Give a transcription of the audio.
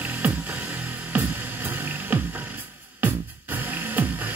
(no speech)